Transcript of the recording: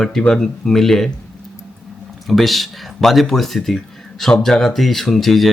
টিভার মিলিয়ে বেশ বাজে পরিস্থিতি। সব জায়গাতেই শুনছি যে।